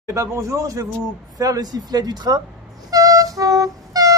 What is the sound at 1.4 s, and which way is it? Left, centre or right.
Speech, right.